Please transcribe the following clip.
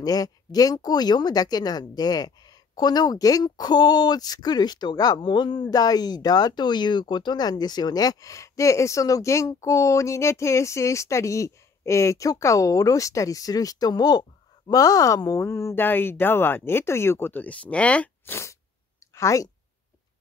ね。原稿を読むだけなんで、この原稿を作る人が問題だということなんですよね。で、その原稿にね、訂正したり、許可を下ろしたりする人も、まあ問題だわねということですね。はい。